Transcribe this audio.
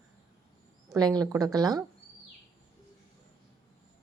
பிள்ளைங்களுக்கு கொடுக்கலாம்.